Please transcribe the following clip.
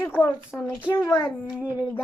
Korsanı kim var?